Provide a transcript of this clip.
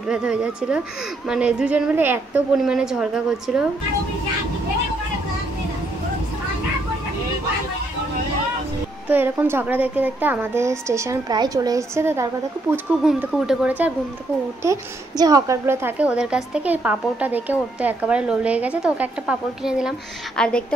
ব্যথা হয়ে যাচ্ছিলো, মানে দুজন মিলে এত পরিমাণে ঝগড়া করছিল। তো এরকম ঝগড়া দেখতে দেখতে আমাদের স্টেশন প্রায় চলে এসেছে। তো তারপর দেখো পুচকু ঘুম থেকে উঠে পড়েছে। আর ঘুম থেকে উঠে যে হকারগুলো থাকে ওদের কাছ থেকে এই পাঁপড়টা দেখে ওর তো একেবারে লোভ লেগে গেছে। তো ওকে একটা পাঁপড় কিনে দিলাম। আর দেখতে